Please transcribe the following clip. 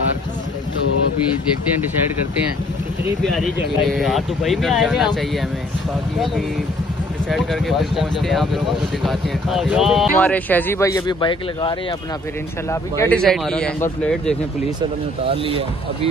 तो अभी देखते हैं, डिसाइड करते हैं कितनी प्यारी जगह है यार, दुबई में आए जाना चाहिए हमें। बाकी अभी डिसाइड करके फिर पहुंचते हैं, आप लोगों को दिखाते हैं। हमारे शहजी भाई अभी बाइक लगा रहे हैं अपना, फिर इंशाल्लाह। अभी क्या डिसाइड किया है? नंबर प्लेट देखें, पुलिस वालों ने उतार लिया अभी।